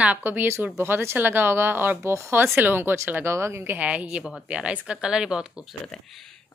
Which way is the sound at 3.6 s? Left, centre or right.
Right.